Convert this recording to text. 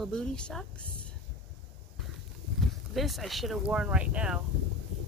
Bootie socks. This I should have worn right now.